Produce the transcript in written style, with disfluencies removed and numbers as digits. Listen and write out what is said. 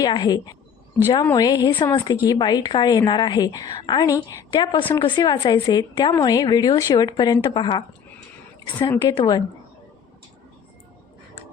आहे, ज्यामुळे हे समजते की वाईट काळ येणार आहे आणि त्यापासून कसे वाचायचे. त्यामुळे व्हिडिओ शेवटपर्यंत पहा. संकेत 1.